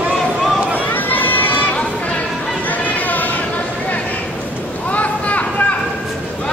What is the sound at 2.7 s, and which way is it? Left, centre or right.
Chatter, left.